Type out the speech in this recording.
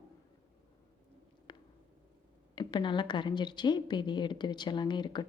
இப்போ நல்லா கரைஞ்சிருச்சு. இப்போ இதை எடுத்து வச்சிடலாங்க, இருக்கட்டும்.